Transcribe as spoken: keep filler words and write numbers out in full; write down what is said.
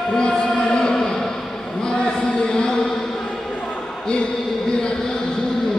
Próxima luta, Wallace Leal e Ubiratã Júnior.